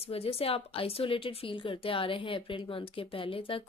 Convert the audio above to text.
वजह से आप आइसोलेटेड फील करते आ रहे हैं अप्रैल मंथ के पहले तक।